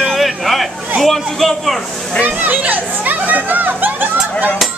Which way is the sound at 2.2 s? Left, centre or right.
Right.